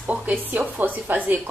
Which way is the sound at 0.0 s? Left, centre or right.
Centre.